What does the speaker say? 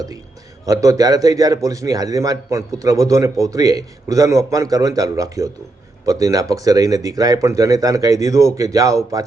હતી. હદ તો ત્યારે થઈ જ્યારે પોલીસની હાજરીમાં જ પણ પુત્રવધુ અને પૌત્રીએ વૃદ્ધાનું અપમાન કરવાનું ચાલુ રાખ્યું હતું. પત્નીના પક્ષે રહીને દીકરાએ પણ જનેતાને કહી દીધું કે જાઓ પાછા.